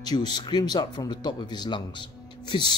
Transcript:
Chew screams out from the top of his lungs.